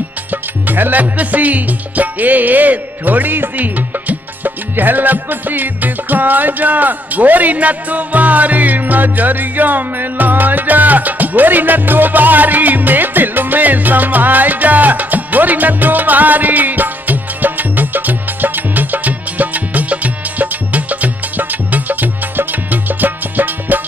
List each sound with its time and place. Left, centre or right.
0.3 s music: right